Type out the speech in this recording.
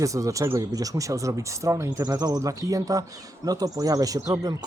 Co do czego i będziesz musiał zrobić stronę internetową dla klienta, no to pojawia się problem.